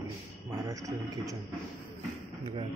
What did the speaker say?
Maharashtrian kitchen.